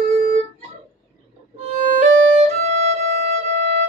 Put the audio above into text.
(no speech)